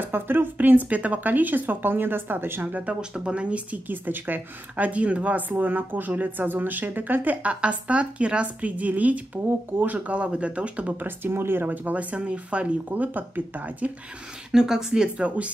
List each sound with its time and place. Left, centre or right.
0.0 s speech: right
2.9 s speech: centre
3.9 s speech: right
11.1 s speech: right
11.6 s speech: right
12.9 s speech: right
14.5 s speech: centre